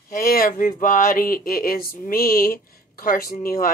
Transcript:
Hey everybody, it is me, Carson Eli.